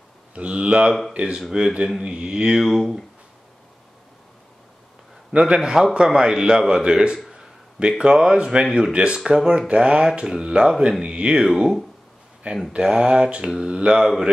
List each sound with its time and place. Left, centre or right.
0.3 s speech: right
2.6 s speech: centre
5.4 s speech: centre
7.2 s a sound: centre
8.0 s speech: centre